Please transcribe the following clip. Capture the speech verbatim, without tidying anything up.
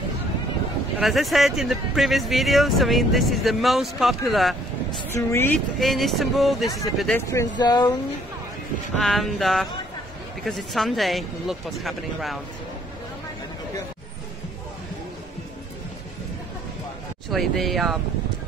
And as I said in the previous videos, I mean, this is the most popular street in Istanbul. This is a pedestrian zone, and uh, because it's Sunday, look what's happening around. Actually, the um,